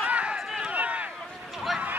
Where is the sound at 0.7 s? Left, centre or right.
Right.